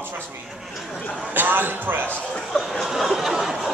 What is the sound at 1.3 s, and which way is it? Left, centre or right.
Speech, right.